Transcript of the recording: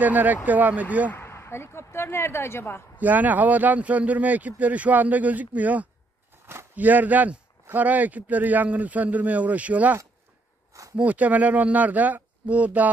Denerek devam ediyor. Helikopter nerede acaba? Yani havadan söndürme ekipleri şu anda gözükmüyor. Yerden kara ekipleri yangını söndürmeye uğraşıyorlar. Muhtemelen onlar da bu dağ.